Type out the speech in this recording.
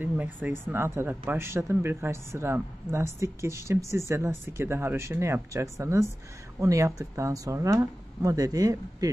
İlmek sayısını atarak başladım. Birkaç sıra lastik geçtim. Siz de lastik ya da haroşa ne yapacaksanız onu yaptıktan sonra modeli bir